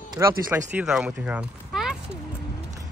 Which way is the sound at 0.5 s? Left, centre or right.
Centre.